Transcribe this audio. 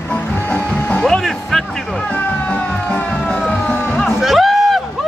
Vodi Cetino!